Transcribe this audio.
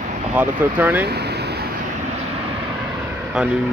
A Hodderfield turning. And the